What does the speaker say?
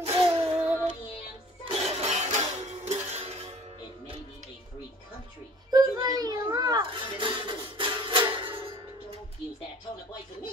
I am It may be a free country, but you live in my house under my roof. Don't use that tone of voice with me.